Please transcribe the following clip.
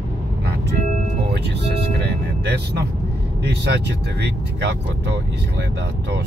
Znači, ovdje se skrene desno i sad ćete vidjeti kako to izgleda. To.